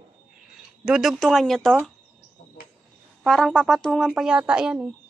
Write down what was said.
Dudugtungan nyo to? Parang papatungan pa yata yan eh.